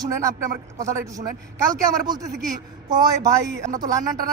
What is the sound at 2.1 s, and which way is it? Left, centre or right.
A man's voice, centre.